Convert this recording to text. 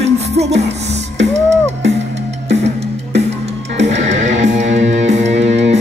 From us.